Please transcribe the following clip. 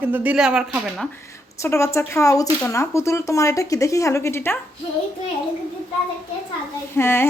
কিন্তু দিলে আবার খাবে না, ছোট বাচ্চা খাওয়া উচিত না। পুতুল তোমার এটা কি দেখি হ্যালো কিটিটা? হ্যাঁ।